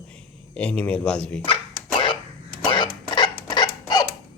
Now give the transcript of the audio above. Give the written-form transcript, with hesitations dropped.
Animal বাজবে।